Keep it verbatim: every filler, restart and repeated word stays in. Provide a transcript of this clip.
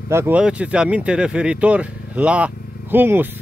Dacă vă aduceți aminte, referitor la humus.